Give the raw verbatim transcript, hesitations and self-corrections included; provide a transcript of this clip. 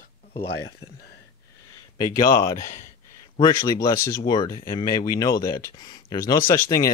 Liathan. May God richly bless his word, and may we know that there's no such thing.